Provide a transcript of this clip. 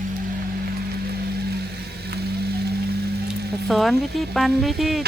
สอนวิธีปั่นวิธี